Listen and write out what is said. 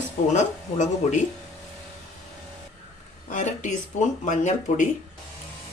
Spoon മുളക് പൊടി, അര ടീസ്പൂൺ മഞ്ഞൾപ്പൊടി.